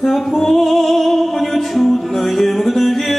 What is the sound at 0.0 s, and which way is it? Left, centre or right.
Music, centre.